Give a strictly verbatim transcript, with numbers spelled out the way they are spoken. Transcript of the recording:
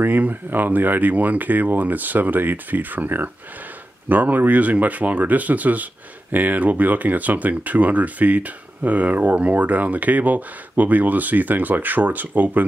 On the I D one cable, and it's seven to eight feet from here. Normally we're using much longer distances, and we'll be looking at something two hundred feet uh, or more down the cable. We'll be able to see things like shorts open.